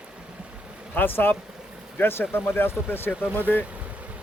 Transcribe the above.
हा साप ज्या शेतामध्ये असतो त्या शेतामध्ये.